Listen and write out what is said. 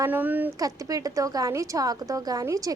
మనం కత్తిపీటతో కానీ చాకుతో కానీ.